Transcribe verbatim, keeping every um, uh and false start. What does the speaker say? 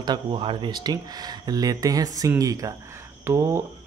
तक वो हार्वेस्टिंग लेते हैं सिंगी का। तो।